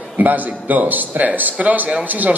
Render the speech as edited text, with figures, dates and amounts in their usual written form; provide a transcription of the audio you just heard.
Bàsic, 2, 3, cross, i ara un scissor.